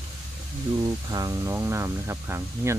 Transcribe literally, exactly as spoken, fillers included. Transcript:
อยู่ข้างหนองน้ำนะครับข้างเฮียน